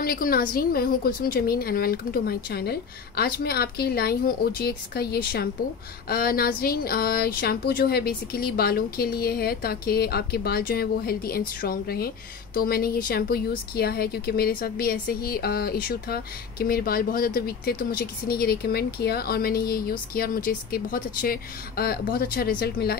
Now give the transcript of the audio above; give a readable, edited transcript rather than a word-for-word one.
अस्सलाम नाज़रीन, मैं हूं Kulsum Jameen and welcome to my channel. आज मैं आपके लिए लाई हूं OGX का ये शैम्पू। नाज़रीन, शैम्पू जो है बेसिकली बालों के लिए है ताकि आपके बाल जो हैं वो healthy and strong रहें। तो मैंने ये शैम्पू यूज़ किया है क्योंकि मेरे साथ भी ऐसे ही इशू था कि मेरे बाल बहुत ज़्यादा वीक थे, तो मुझे किसी ने ये रिकमेंड किया और मैंने ये यूज़ किया और मुझे इसके बहुत अच्छा रिज़ल्ट मिला।